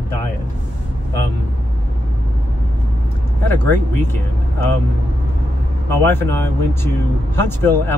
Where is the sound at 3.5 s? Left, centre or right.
Centre.